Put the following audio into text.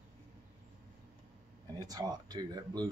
And it's hot too. That blue